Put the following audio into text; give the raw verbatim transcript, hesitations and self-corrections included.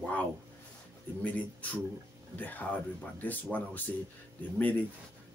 Wow, they made it through the hard way. But this one, I would say they made it.